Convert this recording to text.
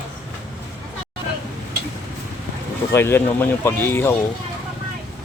Ito kailan naman yung pag-iihaw oh.